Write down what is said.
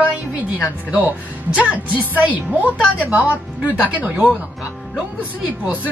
インフィニティなんですけど、じゃあ実際モーターで回るだけのヨーヨーなのか、ロングスリープをする。